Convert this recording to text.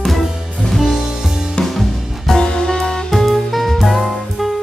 (no speech)